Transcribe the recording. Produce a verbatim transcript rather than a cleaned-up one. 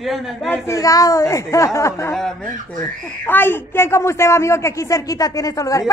Castigado. Castigado, obligadamente. Ay, ¿quién como usted va, amigo, que aquí cerquita tiene estos lugares?